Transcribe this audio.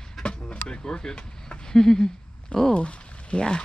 Another fake orchid. Oh, yeah.